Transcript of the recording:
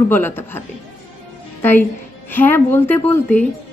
দুর্বলতা ভাবে। তাই হ্যাঁ বলতে বলতে।